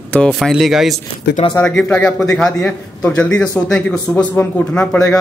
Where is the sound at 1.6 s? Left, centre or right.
Centre.